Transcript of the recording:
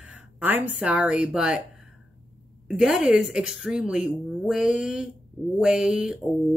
I'm sorry, but that is extremely way, way,